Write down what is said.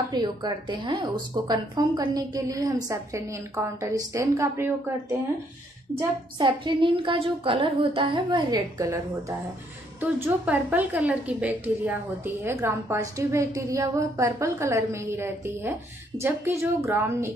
प्रयोग करते हैं। उसको कंफर्म करने के लिए हम सैफ्रेनिन काउंटर स्टेन का प्रयोग करते हैं। जब सैफ्रेनिन का जो कलर होता है वह रेड कलर होता है, तो जो पर्पल कलर की बैक्टीरिया होती है, gram positive bacteria, वह पर्पल कलर में ही रहती है, जबकि जो ग्राम